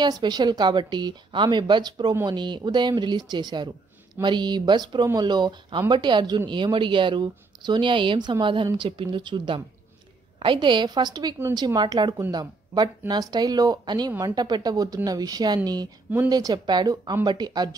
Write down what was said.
Special కాబట్టి ఆమె buzz ప్రోమోని ఉదయం రిలీజ్ చేశారు. మరి ఈ బజ్ ప్రోమోలో అంబటి అర్జున్ ఏమడిగారు, సోనియా ఏం సమాధానం చెప్పిందో చూద్దాం. అయితే ఫస్ట్ వీక్ నుంచి మాట్లాడుకుందాం, బట్ నా స్టైల్లో అని మంట పెట్టబోతున్న విషయాన్ని ముందే చెప్పాడు అంబటి అర్జున్.